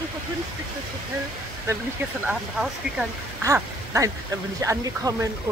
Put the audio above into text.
Super günstig das Hotel. Dann bin ich gestern Abend rausgegangen. Ah, nein, dann bin ich angekommen.